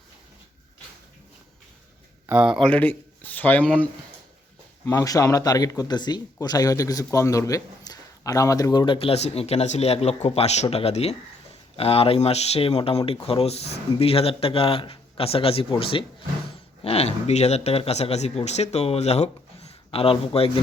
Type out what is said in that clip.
Already 6 মণ মাংস আমরা target করতেছি, কোষাই হয়তো কিছু কম ধরবে। আর আমাদের গরুটা কেনা ছিল 1,00,500 টাকা দিয়ে। 2.5 মাসে মোটামুটি খরচ 20,000 টাকার কাছাকাছি পড়ছে। হ্যাঁ, 20,000 টাকার কাছাকাছি পড়ছে। তো যা হোক, আর অল্প কয়েকদিন।